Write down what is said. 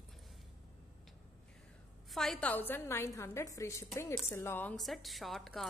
5900 free shipping. It's a long set, short కాదు.